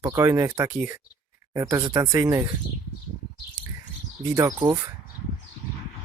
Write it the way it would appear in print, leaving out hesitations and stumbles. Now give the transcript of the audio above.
Spokojnych, takich reprezentacyjnych widoków.